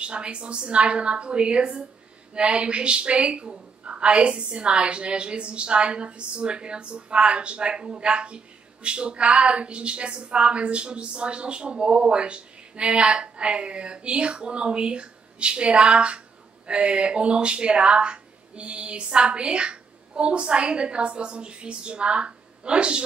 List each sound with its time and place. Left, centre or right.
0.0 s a woman's voice: right